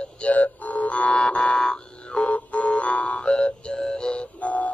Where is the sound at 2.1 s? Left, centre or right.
Left.